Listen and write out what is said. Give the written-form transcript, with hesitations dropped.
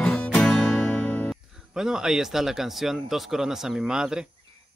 Bueno, ahí está la canción Dos Coronas a mi Madre.